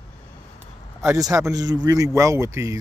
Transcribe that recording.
I just happen to do really well with these.